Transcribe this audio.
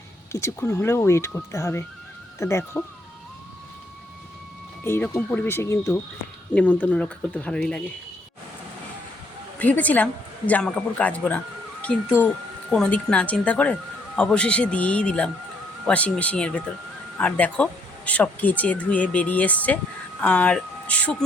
কিছুক্ষণ হলেও ওয়েট করতে হবে। তা দেখো, এই রকম পরিবেশে কিন্তু নেমন্তন্ন রক্ষা করতে ভালোই লাগে। ভেবেছিলাম জামা কাপড় কাচবো না, কিন্তু কোনো দিক না চিন্তা করে অবশেষে দিয়েই দিলাম ওয়াশিং মেশিনের ভেতর। আর দেখো সব কেচে ধুয়ে বেরিয়ে এসছে। আর শুকনো।